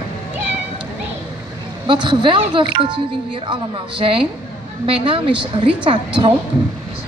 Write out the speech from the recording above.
Wat geweldig dat jullie hier allemaal zijn. Mijn naam is Rita Tromp.